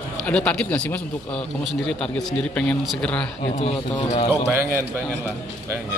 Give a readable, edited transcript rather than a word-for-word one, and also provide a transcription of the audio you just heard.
Ada target nggak sih Mas untuk kamu sendiri, target sendiri pengen segera gitu atau? Oh, pengen lah, pengen.